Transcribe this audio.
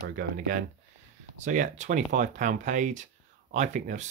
Going again. So yeah, £25 paid. I think they'll